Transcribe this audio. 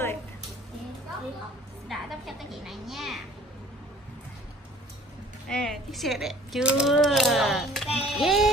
Đợi tóc cho cái chị này nha. Ê, chiếc xe đẹp chưa? Yeah.